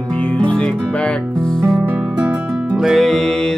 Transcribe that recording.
Music box, play.